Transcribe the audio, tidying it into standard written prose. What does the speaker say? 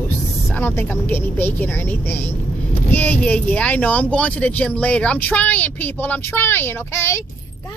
I don't think I'm gonna get any bacon or anything. Yeah. I know. I'm going to the gym later. I'm trying, people. I'm trying, okay?